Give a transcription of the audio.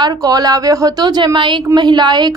call આવ્યો હતો, જેમાં એક મહિલાએ